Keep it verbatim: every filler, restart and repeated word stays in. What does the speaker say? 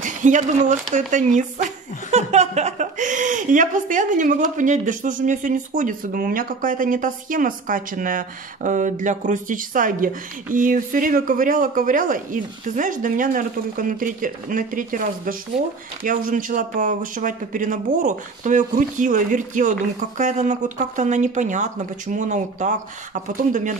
Я думала, что это низ. Я постоянно не могла понять, да что же у меня все не сходится. Думаю, у меня какая-то не та схема скачанная для кросс-стич саги. И все время ковыряла, ковыряла. И ты знаешь, до меня, наверное, только на третий, на третий раз дошло. Я уже начала вышивать по перенабору. Потом я ее крутила, вертела. Думаю, какая-то она, вот как-то она непонятна, почему она вот так. А потом до меня